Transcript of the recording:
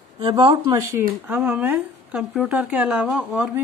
about machine, अब हमें computer के अलावा और भी